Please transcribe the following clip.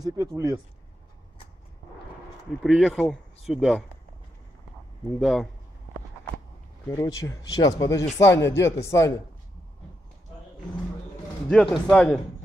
Велосипед в лес. И приехал сюда. Да. Короче, сейчас, подожди, Саня, где ты, Саня? Где ты, Саня?